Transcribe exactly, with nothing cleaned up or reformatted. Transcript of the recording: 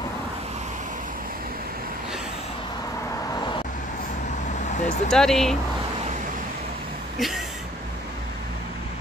There's the daddy.